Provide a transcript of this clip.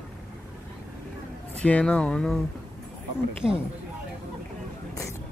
Cijena ono. Okej.